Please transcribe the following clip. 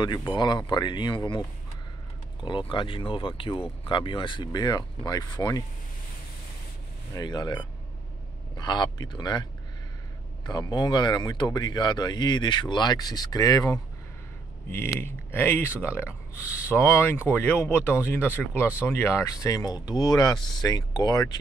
Show de bola, aparelhinho. Vamos colocar de novo aqui o cabinho USB, ó, no iPhone. Aí, galera. Rápido, né? Tá bom, galera? Muito obrigado aí. Deixa o like, se inscrevam. E é isso, galera. Só encolher o botãozinho da circulação de ar, sem moldura, sem corte.